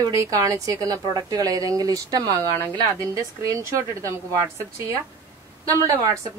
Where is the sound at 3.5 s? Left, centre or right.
Right.